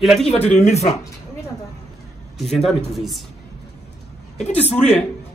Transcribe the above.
Il a dit qu'il va te donner 1000 francs. Oui, tonton. Il viendra me trouver ici. Et puis tu souris, hein.